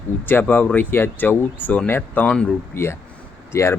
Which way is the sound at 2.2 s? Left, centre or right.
Centre.